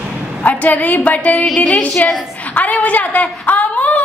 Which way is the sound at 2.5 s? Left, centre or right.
Left.